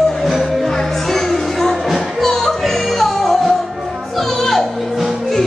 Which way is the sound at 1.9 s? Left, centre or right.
Centre.